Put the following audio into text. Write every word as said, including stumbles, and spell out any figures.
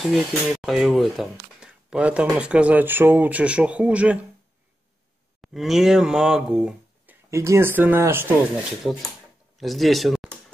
Свете не и в этом. Поэтому сказать, что лучше, что хуже, не могу. Единственное, что значит, вот здесь он.